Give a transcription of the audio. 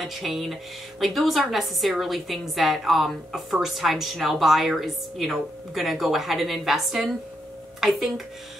Chain. Like, those aren't necessarily things that a first-time Chanel buyer is, you know, gonna go ahead and invest in. I think